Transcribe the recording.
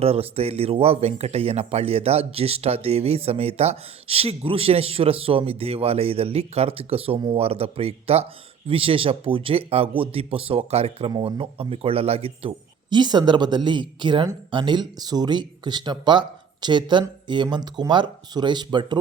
ರಸ್ತೆಯಲ್ಲಿರುವ ವೆಂಕಟಯ್ಯನಪಾಳ್ಯದ ಜ್ಯೇಷ್ಠಾದೇವಿ ಸಮೇತ ಶ್ರೀ ಗುರುಶನೇಶ್ವರ ಸ್ವಾಮಿ ದೇವಾಲಯದಲ್ಲಿ ಕಾರ್ತಿಕ ಸೋಮವಾರದ ಪ್ರಯುಕ್ತ ವಿಶೇಷ ಪೂಜೆ ಹಾಗೂ ದೀಪೋತ್ಸವ ಕಾರ್ಯಕ್ರಮವನ್ನು ಹಮ್ಮಿಕೊಳ್ಳಲಾಗಿತ್ತು. ಈ ಸಂದರ್ಭದಲ್ಲಿ ಕಿರಣ್, ಅನಿಲ್, ಸೂರಿ, ಕೃಷ್ಣಪ್ಪ, ಚೇತನ್, ಹೇಮಂತ್ ಕುಮಾರ್, ಸುರೇಶ್ ಭಟ್ರು.